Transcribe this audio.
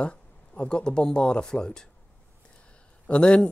I've got the Bombarda float. And then